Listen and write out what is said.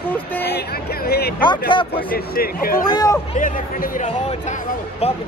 Thing. I kept hearing I kept pushing shit. For real? He was in front of me the whole time. I was bumping.